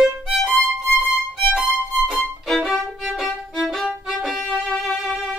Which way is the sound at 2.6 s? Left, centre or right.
Centre.